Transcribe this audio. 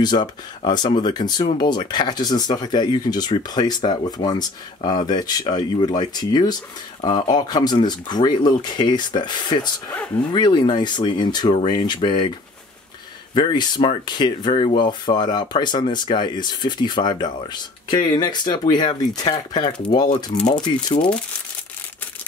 Use up some of the consumables like patches and stuff like that. You can just replace that with ones that you would like to use. All comes in this great little case that fits really nicely into a range bag. Very smart kit, very well thought out. Price on this guy is $55. Okay, next up we have the TacPack Wallet Multi-Tool.